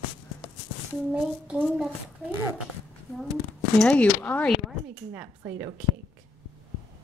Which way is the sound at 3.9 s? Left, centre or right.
Left.